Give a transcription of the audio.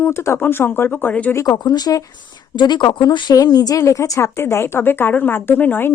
মুহূর্তে তপন সংকল্প করে, যদি কখনো সে নিজের লেখা ছাপতে দেয় তবে কারোর মাধ্যমে নয়,